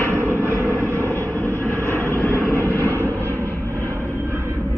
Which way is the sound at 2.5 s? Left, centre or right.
Left.